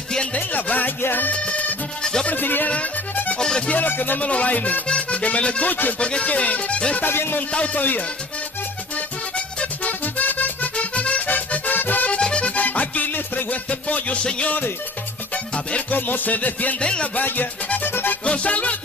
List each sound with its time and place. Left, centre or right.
0.3 s music: left
1.3 s music: left
2.2 s music: left
2.7 s music: left
3.3 s music: centre
3.7 s music: left
5.9 s music: centre
7.0 s music: left
7.5 s music: left
9.8 s accordion: left
12.1 s music: left
15.9 s music: left
16.8 s music: left
18.2 s music: left